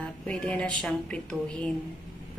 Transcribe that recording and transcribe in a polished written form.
Pwede na siyang prituhin.